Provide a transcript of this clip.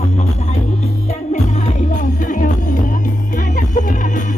ใจจังไม่ได้ว่าให้เอาเหลือหาชักเพื่อหา